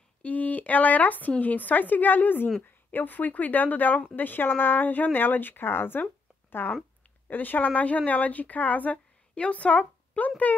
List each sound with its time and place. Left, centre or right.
0.2 s speech: left
6.6 s speech: left